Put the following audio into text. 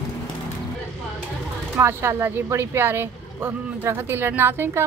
माशाअल्लाह जी, बड़ी प्यारे दरख्त। नाज़रीन।